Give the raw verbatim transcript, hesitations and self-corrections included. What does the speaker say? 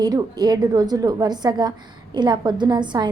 మీరు ఏడు రోజులు వరుసగా ఇలా పొద్దున సాయంత్రం.